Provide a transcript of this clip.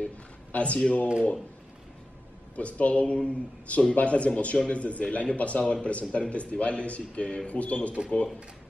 Ha sido pues todo un sub y bajas de emociones desde el año pasado al presentar en festivales y que justo nos tocó.